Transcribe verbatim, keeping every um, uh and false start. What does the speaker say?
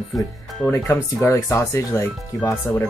Food. But when it comes to garlic sausage, like kielbasa, whatever.